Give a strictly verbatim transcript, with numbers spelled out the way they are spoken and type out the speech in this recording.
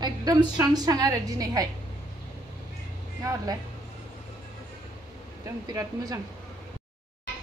एकदम स्रां स्रां आरो दिनैहाय। नाहरलाय, एकदम बिराद मोजां।